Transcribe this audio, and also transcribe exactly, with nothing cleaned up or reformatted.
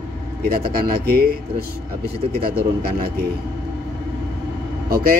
Kita tekan lagi, terus habis itu kita turunkan lagi. Oke.